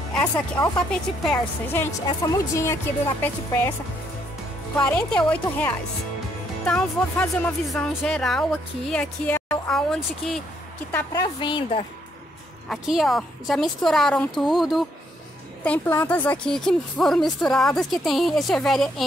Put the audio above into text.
Essa aqui, ó, o tapete persa, gente, essa mudinha aqui do tapete persa, R$ 48. Então, vou fazer uma visão geral aqui. Aqui é aonde que tá pra venda. Aqui, ó, já misturaram tudo. Tem plantas aqui que foram misturadas, que tem Echeveria